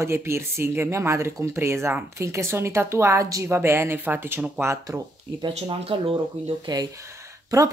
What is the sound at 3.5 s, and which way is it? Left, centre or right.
Speech, right.